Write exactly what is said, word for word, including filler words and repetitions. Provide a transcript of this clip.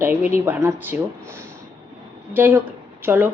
টাইপেরই বানাচ্ছে ও। যাই হোক, চলো।